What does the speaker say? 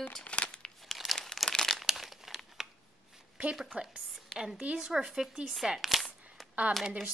Paper clips, and these were 50 cents. And there's